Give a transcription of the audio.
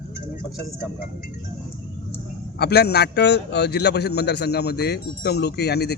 आणि मी पक्षाचंच काम करणार. आपल्या नाटळ जिल्हा परिषद मतदारसंघामध्ये उत्तम लोके यांनी देखील.